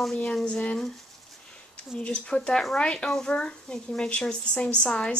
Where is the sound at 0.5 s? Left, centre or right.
Left.